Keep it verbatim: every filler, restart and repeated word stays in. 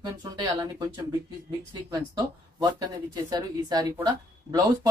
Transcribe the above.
Sequence ఉంటాయి. అలానే కొంచెం big big sequence తో వర్క్ అనేది చేశారు. ఈ శారీ కూడా బ్లౌజ్.